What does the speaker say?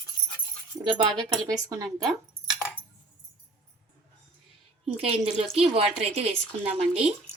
ఇలా బాగా కలిపేసుకున్నాక ఇంకా ఇందులోకి వాటర్ అయితే వేసుకుందామండి.